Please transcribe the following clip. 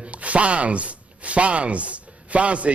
Fans, fans, fans.